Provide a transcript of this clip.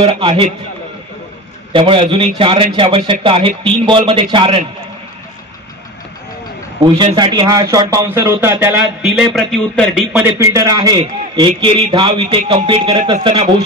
आहेत, त्यामुळे अजूनही 4 रनची आवश्यकता आहे. 3 बॉल मध्ये 4 रन. भूषणसाठी हा शॉर्ट बाउन्सर होता, त्याला दिले प्रतिउत्तर. डीप मध्ये फिल्डर आहे. एकेरी धाव इथे कंप्लीट करत असताना भूषण.